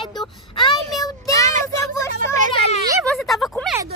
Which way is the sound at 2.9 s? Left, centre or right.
Centre.